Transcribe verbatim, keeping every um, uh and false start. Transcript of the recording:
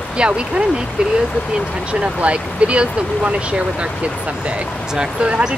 Yeah, we kind of make videos with the intention of like videos that we want to share with our kids someday. Exactly. So it had to